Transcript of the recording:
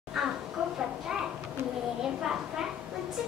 आपको पता है मेरे पापा मुझसे।